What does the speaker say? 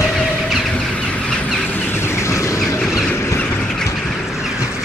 (no speech)